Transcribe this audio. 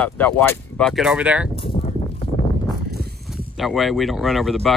That white bucket over there. That way we don't run over the bucket.